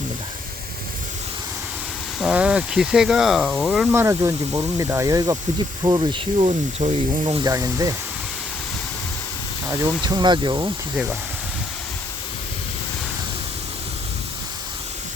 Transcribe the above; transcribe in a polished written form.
아, 기세가 얼마나 좋은지 모릅니다. 여기가 부직포를 씌운 저희 육농장인데 아주 엄청나죠, 기세가.